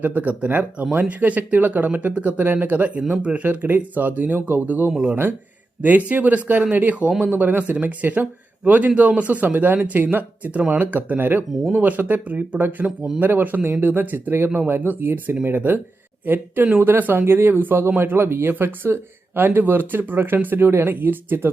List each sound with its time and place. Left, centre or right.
0.0 s speech: right
4.9 s speech: centre
6.1 s speech: right